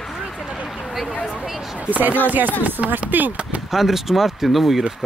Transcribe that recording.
Είσαι έτοιμος για τις 3 του Μάρτη; Άντρες του Μάρτη, δεν μου γύρευκα.